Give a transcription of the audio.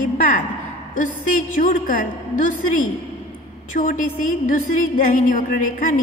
बाद उससे जुड़कर दूसरी छोटी सी दूसरी दाहिनी वक्र रेखा।